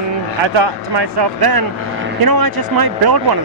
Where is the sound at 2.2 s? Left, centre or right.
Right.